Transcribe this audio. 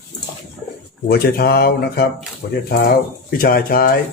หัวไชเท้านะครับ หัวไชเท้าพี่ชายใช้